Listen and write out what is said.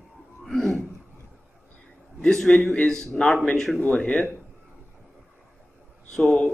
This value is not mentioned over here. So